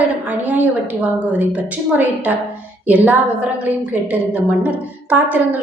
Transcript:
அநியாய வட்டி வாங்குவதை பற்றி முறையிட்டார். எல்லா விவரங்களையும் கேட்டறிந்த மன்னர் பாத்திரங்கள்.